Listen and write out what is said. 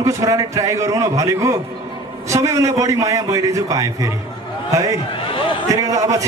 छोराले ट्राई गरौँ न भनेको सबैभन्दा बढी माया मैले चाहिँ पाएँ फेरि है। त्यसले गर्दा अब।